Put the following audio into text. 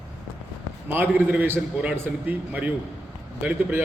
Madiga reservation పోరాట సమితి మరియు దళిత ప్రజా.